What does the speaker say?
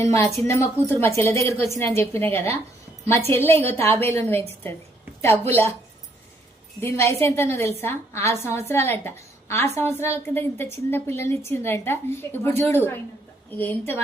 నేను మా చిన్నమ్మ కూతురు మా చెల్లె దగ్గరికి వచ్చినా అని చెప్పినా కదా, మా చెల్లె ఇగో తాబేలుని పెంచుతుంది టబ్బులా. దీని వయసు ఎంతనో తెలుసా? 6 సంవత్సరాలంట. 6 సంవత్సరాల కింద ఇంత చిన్న పిల్లని ఇచ్చిండ్రంట. ఇప్పుడు చూడు ఇక ఎంత.